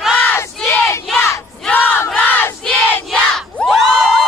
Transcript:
Рождения! С днем рождения!